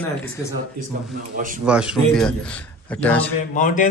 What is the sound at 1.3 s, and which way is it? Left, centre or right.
Speech, right.